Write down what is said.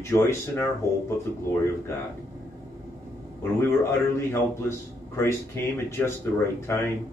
Rejoice in our hope of the glory of God. When we were utterly helpless, Christ came at just the right time.